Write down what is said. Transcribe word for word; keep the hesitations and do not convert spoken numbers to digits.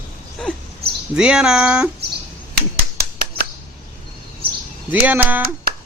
Ziana, Ziana.